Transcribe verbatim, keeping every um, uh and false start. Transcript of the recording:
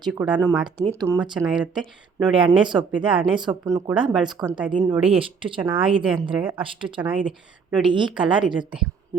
ಕೂಡ ಮಾಡ್ತೀನಿ, ತುಂಬ ಚೆನ್ನಾಗಿರುತ್ತೆ. ನೋಡಿ, ಅಣ್ಣೆ ಸೊಪ್ಪಿದೆ, ಅಣ್ಣೆ ಸೊಪ್ಪನ್ನು ಕೂಡ ಬಳಸ್ಕೊತಾ ಇದ್ದೀನಿ. ನೋಡಿ ಎಷ್ಟು ಚೆನ್ನಾಗಿದೆ ಅಂದರೆ ಅಷ್ಟು ಚೆನ್ನಾಗಿದೆ. ನೋಡಿ, ಈ ಕಲರ್ ಇರುತ್ತೆ.